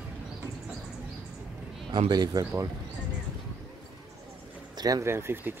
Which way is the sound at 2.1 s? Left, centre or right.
Right.